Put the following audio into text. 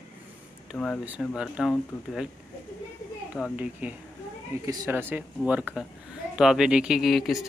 तो मैं अब इसमें भरता हूँ 212। तो आप देखिए ये किस तरह से वर्क है। तो आप ये देखिए कि ये किस